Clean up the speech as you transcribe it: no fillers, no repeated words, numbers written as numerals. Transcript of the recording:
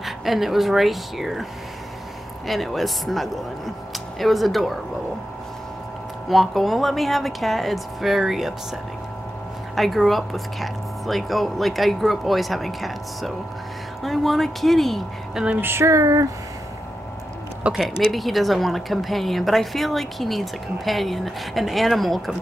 And it was right here. And it was snuggling. It was adorable. Wonka won't let me have a cat. It's very upsetting. I grew up with cats. Like I grew up always having cats, so I want a kitty. And I'm sure, okay, maybe he doesn't want a companion, but I feel like he needs a companion, an animal companion.